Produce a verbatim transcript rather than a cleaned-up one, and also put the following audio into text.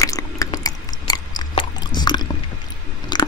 (no speech)